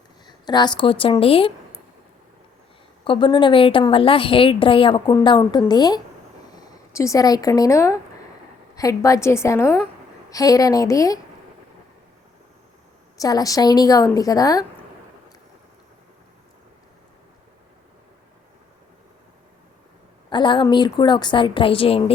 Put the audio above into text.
రాసుకోవచ్చండి. కొబ్బరి నూనె వేయటం వల్ల హెయిర్ డ్రై అవ్వకుండా ఉంటుంది. చూసారా, ఇక్కడ నేను హెడ్ బాత్ చేశాను. హెయిర్ అనేది చాలా షైనీగా ఉంది కదా. అలాగా మీరు కూడా ఒకసారి ట్రై చేయండి.